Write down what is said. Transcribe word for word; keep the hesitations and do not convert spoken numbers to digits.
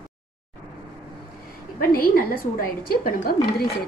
இப்போ நெய் நல்லா சூடாயிடுச்சு. இப்போ நம்ம முந்திரி சேர்த்து.